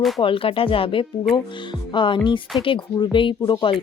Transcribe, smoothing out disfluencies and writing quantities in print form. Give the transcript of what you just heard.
কলকাতা যাবে, পুরো নিচ থেকে ঘুরবেই পুরো।